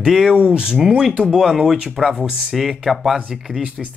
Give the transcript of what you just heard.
Deus, muito boa noite para você, que a paz de Cristo esteja.